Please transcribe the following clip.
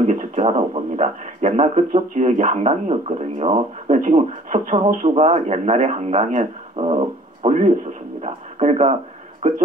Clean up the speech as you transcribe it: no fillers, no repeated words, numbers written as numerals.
게 적절하다고 봅니다. 옛날 그쪽 지역이 한강이었거든요. 지금 석촌호수가 옛날에 한강의 본류였었습니다. 그러니까 그쪽.